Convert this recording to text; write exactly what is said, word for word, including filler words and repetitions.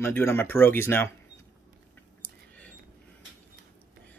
I'm gonna do it on my pierogies now.